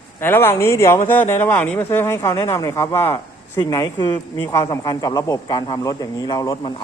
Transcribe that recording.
ในระหว่างนี้เดี๋ยวมาสเตอร์ในระหว่างนี้มาสเตอร์ให้เขาแนะนำหน่อยครับว่าสิ่งไหนคือมีความสำคัญกับระบบการทำรถอย่างนี้แล้วรถมัน